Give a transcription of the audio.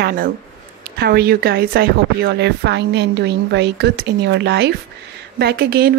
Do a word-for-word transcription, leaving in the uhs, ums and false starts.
Channel. How are you guys? I hope you all are fine and doing very good in your life. Back again.